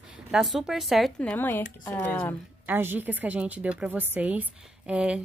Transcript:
Dá super certo, né, mãe? Isso mesmo. As dicas que a gente deu pra vocês.